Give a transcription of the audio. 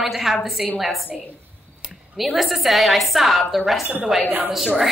To have the same last name. Needless to say, I sobbed the rest of the way down the shore.